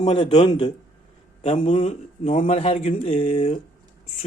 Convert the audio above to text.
Normale döndü. Ben bunu normal her gün su.